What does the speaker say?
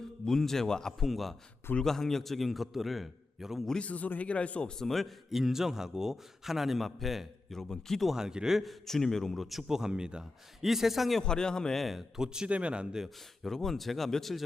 문제와 아픔과 불가항력적인 것들을 여러분 우리 스스로 해결할 수 없음을 인정하고 하나님 앞에 여러분 기도하기를 주님의 이름으로 축복합니다. 이 세상의 화려함에 도취되면 안 돼요. 여러분, 제가 며칠